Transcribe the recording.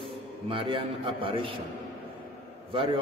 Marian apparition. Various.